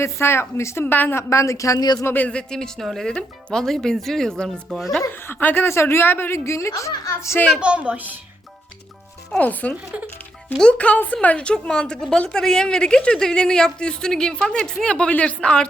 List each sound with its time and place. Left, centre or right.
0.0 s a woman's voice: left
1.3 s speech: left
2.2 s a woman's voice: centre
5.1 s a woman's voice: left
7.6 s a woman's voice: centre
9.4 s a woman's voice: left